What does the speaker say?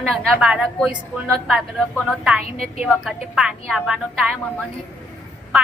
નાના બાળકો, સ્કૂલનો બાળકોનો ટાઈમ ને તે વખતે પાણી આવવાનો ટાઈમ અમને.